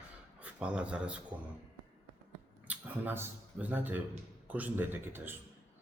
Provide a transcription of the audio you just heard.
Впала зараз в кому. У нас, ви знаєте, кожен день такий треш.